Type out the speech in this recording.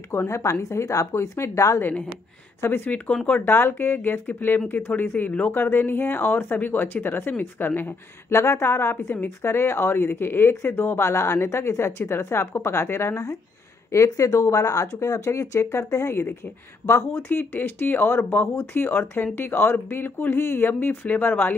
Corn है पानी सहित आपको इसमें डाल देने हैं। सभी स्वीट कॉर्न को डाल के गैस की फ्लेम की थोड़ी सी लो कर देनी है और सभी को अच्छी तरह से मिक्स करने हैं। लगातार आप इसे मिक्स करें और ये देखिए 1 से 2 उबाला आने तक इसे अच्छी तरह से आपको पकाते रहना है। 1 से 2 उबाला आ चुके हैं। अब चलिए चेक करते हैं। ये देखिए बहुत ही टेस्टी और बहुत ही ऑथेंटिक और बिल्कुल ही यम्मी फ्लेवर वाली।